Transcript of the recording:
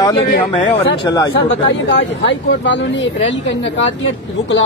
भी हम हैं और इंशाल्लाह। सर बताइएगा, आज हाई कोर्ट वालों ने एक रैली का इनेकाद किया वुकला।